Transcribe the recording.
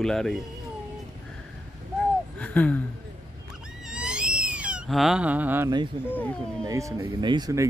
बुला रही है। हाँ हाँ हाँ, नहीं सुनी, नहीं सुनी, नहीं सुनेगी, नहीं सुनेगी।